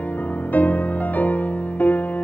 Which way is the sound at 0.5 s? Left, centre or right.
Left.